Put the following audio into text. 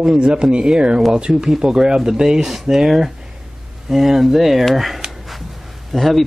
Holding these up in the air while two people grab the base there and there. The heavy